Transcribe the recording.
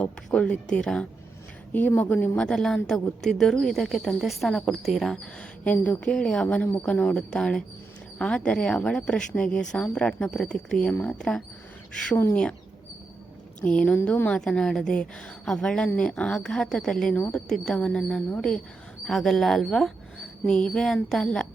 ಒಪ್ಪಿಕೊಳ್ಳುತ್ತೀರಾ? ಈ ಮಗು ನಿಮ್ಮದಲ್ಲ ಅಂತ ಗೊತ್ತಿದ್ದರೂ ಇದಕ್ಕೆ ತಂದೆ ಸ್ಥಾನ ಕೊಡ್ತೀರಾ ಎಂದು ಕೇಳಿ ಅವನ ಮುಖ ನೋಡುತ್ತಾಳೆ. ಆದರೆ ಅವಳ ಪ್ರಶ್ನೆಗೆ ಸಾಮ್ರಾಟ್ನ ಪ್ರತಿಕ್ರಿಯೆ ಮಾತ್ರ ಶೂನ್ಯ. ಏನೊಂದೂ ಮಾತನಾಡದೆ ಅವಳನ್ನೇ ಆಘಾತದಲ್ಲಿ ನೋಡುತ್ತಿದ್ದವನನ್ನು ನೋಡಿ, ಹಾಗಲ್ಲ ಅಲ್ವಾ? ನೀವೇ ಅಂತ ಅಲ್ಲ.